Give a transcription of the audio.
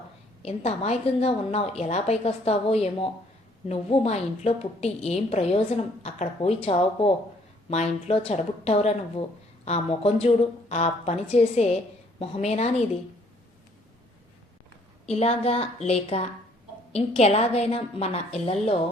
ఎంత అమాయకంగా ఉన్నావు, ఎలా పైకొస్తావో ఏమో. నువ్వు మా ఇంట్లో పుట్టి ఏం ప్రయోజనం? అక్కడ పోయి చావుపో. మా ఇంట్లో చెడబుట్టావురా నువ్వు. ఆ ముఖం చూడు, ఆ పని చేసే మొహమేనా నీది? ఇలాగా లేక ఇంకెలాగైనా మన ఇళ్లల్లో.